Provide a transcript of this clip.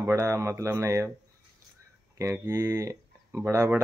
बड़ा मतलब नहीं है, क्योंकि बड़ा बड़ा।